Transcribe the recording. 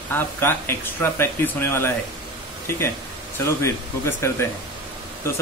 आपका extra practice होने वाला है, ठीक है। चलो फिर फोकस करते हैं। तो।